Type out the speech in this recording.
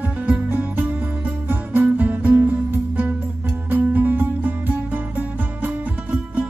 (no speech)